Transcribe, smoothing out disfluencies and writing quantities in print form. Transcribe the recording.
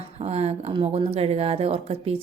മുഖമൊന്നും കഴുകാതെ ഉറക്കപ്പീച്ച്.